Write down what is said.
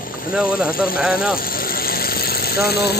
حنا ولا هضر معانا.